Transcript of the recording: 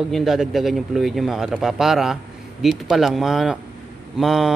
Huwag nyo dadagdagan yung fluid nyo mga katropa para dito pa lang.